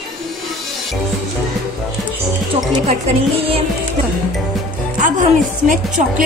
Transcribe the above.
Chocolate cut करेंगे ये। अब हम इसमें चॉकलेट।